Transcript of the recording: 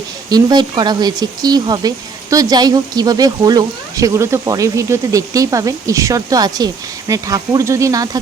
Invite করা হয়েছে, কি হবে। তো যাই হোক, কীভাবে হলো সেগুলো তো পরের ভিডিওতে দেখতেই পাবেন। ঈশ্বর তো আছে, মানে ঠাকুর যদি না থাকে।